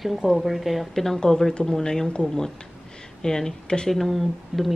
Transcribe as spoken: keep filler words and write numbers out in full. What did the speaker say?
Yung cover, kaya pinang-cover ko muna yung kumot. Ayan, kasi nung lumi